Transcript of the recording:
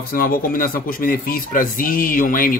Sendo uma boa combinação custo-benefício para Zion, M.